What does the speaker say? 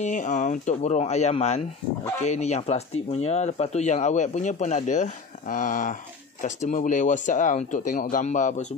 Untuk burung ayaman. Okey, ni yang plastik punya. Lepas tu yang awet punya pun ada. Customer boleh WhatsApp lah untuk tengok gambar apa semua.